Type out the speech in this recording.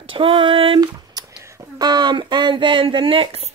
Time. And then the next